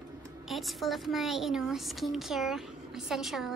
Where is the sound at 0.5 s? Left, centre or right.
Centre.